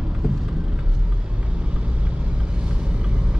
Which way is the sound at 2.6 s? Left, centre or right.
Right.